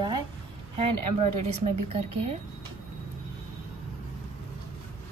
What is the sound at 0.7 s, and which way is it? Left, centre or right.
Speech, centre.